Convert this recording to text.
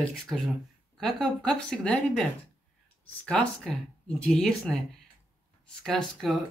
Скажу, как всегда, ребят, сказка интересная, сказка.